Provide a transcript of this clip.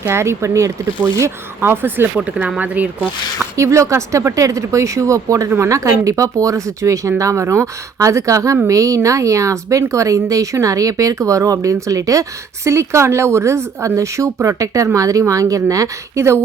Carry பண்ணி எடுத்துகிட்டு போய் ஆஃபீஸில் போட்டுக்கிற மாதிரி இருக்கும். இவ்வளோ கஷ்டப்பட்டு எடுத்துகிட்டு போய் ஷூவை போடணும்னா கண்டிப்பாக போகிற சுச்சுவேஷன் தான் வரும். அதுக்காக மெயினாக என் ஹஸ்பண்ட்க்கு வர இந்த இஷ்யூ நிறைய பேருக்கு வரும் அப்படின்னு சொல்லிட்டு சிலிக்கானில் ஒரு அந்த ஷூ ப்ரொடெக்டர் மாதிரி வாங்கியிருந்தேன். இதை.